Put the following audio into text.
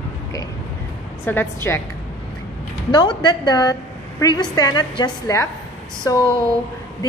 Okay, so let's check. Note that the previous tenant just left, so